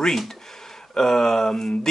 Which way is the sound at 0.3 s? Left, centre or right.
Centre.